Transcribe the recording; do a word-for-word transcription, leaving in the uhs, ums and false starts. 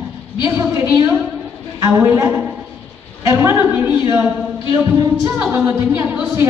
Viejo querido, abuela, hermano querido, que lo pinchaba cuando tenía doce.